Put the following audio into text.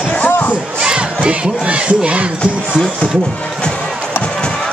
6-6. With Clayton still having a chance the extra point.